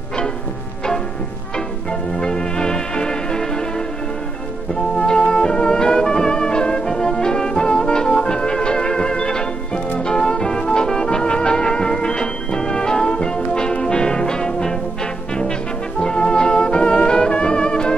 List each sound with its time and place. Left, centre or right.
1.9 s music: left
4.9 s music: left
16.0 s music: left